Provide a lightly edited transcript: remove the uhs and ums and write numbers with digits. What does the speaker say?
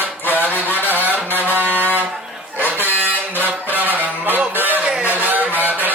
గుణార్ణవో Yathendra ప్రవణం Vande.